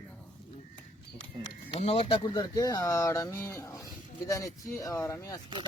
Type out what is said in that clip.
ধন্যবাদ ঠাকুরদারকে। আর আমি বিদায় নিচ্ছি। আর আমি আজকে।